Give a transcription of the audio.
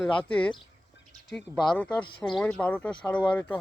রাতে ঠিক 12টার সময়, 12টা 12:30।